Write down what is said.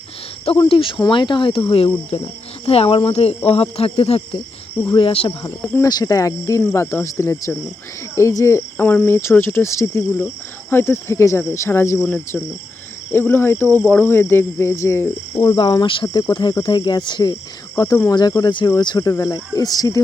তখন ঠিক সময়টা হয়তো হয়ে উঠবে না। তাই আমার মতে অভাব থাকতে থাকতে ঘুরে আসা ভালো, হোক না সেটা একদিন বা 10 দিনের জন্য। এই যে আমার মেয়ের ছোটো ছোটো স্মৃতিগুলো হয়তো থেকে যাবে সারা জীবনের জন্য। এগুলো হয়তো ও বড় হয়ে দেখবে যে ওর বাবা মার সাথে কোথায় কোথায় গেছে, কত মজা করেছে ও ছোটোবেলায়। এই স্মৃতি।